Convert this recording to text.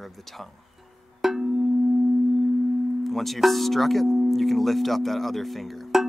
Of the tongue. Once you've struck it, you can lift up that other finger.